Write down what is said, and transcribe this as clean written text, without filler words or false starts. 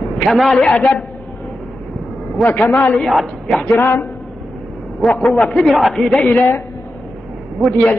Kemal-i edep ve kemal-i ihtiram ve kuvvetli bir akide ile bu.